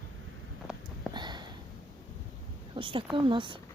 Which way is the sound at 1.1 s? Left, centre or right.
Centre.